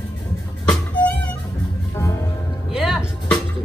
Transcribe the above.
Yeah.